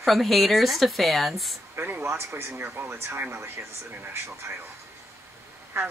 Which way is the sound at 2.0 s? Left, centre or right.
Right.